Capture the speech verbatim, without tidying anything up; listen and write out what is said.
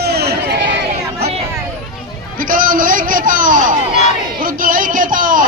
వికలాంగుల ఐక్యత, వృద్ధుల ఐక్యత.